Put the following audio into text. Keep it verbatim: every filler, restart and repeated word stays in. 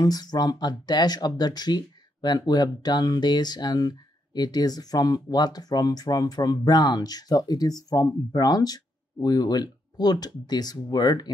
From a dash of the tree. When we have done this, and it is from what? From from from branch. So it is from branch. We will put this word.